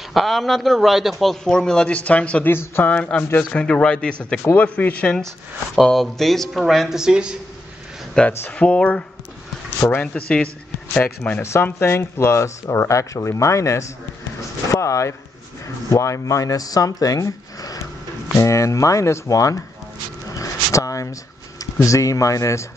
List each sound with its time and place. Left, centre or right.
0.1 s a man's voice: centre
2.5 s speech: left
2.9 s speech: centre
5.8 s a man's voice: centre
8.3 s speech: left
8.5 s speech: centre
11.4 s speech: left
18.3 s speech: left
20.3 s a sound: left